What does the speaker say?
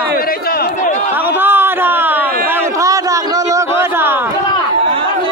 তাক উঠাই থাক, তাক উঠাই থাক, লৈ লৈ গৈ থাক।